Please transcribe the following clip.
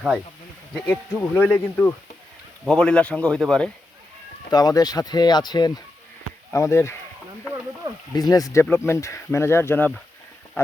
খাই যে একটু ভুল হইলে কিন্তু ভবলীলার সঙ্গ হইতে পারে। তো আমাদের সাথে আছেন আমাদের business development manager জনাব।